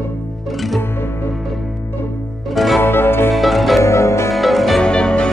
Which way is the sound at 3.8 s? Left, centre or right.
Left.